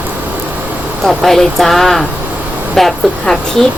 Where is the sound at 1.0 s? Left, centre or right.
Centre.